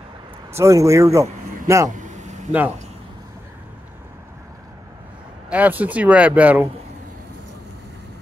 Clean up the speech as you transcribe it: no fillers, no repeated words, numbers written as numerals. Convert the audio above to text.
So anyway, here we go. Now, absentee rap battle.